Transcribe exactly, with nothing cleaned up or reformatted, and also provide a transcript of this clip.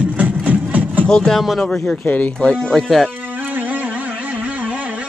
Hold down one over here, Katie. Like, like that.